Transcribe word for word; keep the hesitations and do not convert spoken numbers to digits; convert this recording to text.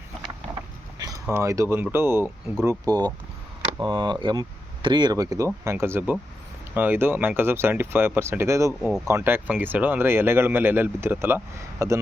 ಇದು ಬಂದ್ಬಿಟ್ಟು group M three ಇರಬೇಕಿದು ಮ್ಯಾಂಕೋಸೆಬ್ಬು. ಇದು mancozeb seventy five percent ಇದೆ. ಇದು ಕಾಂಟ್ಯಾಕ್ಟ್ ಫಂಗಿಸೈಡು, ಅಂದರೆ ಎಲೆಗಳ ಮೇಲೆ ಎಲ್ಲೆಲ್ಲಿ ಬಿದ್ದಿರುತ್ತಲ್ಲ ಅದನ್ನು.